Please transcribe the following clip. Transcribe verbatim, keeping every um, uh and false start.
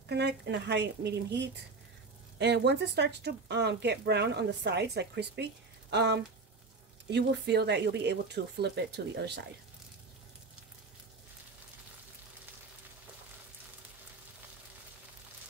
Kind of in a high medium heat. And once it starts to um, get brown on the sides, like crispy, um, you will feel that you'll be able to flip it to the other side.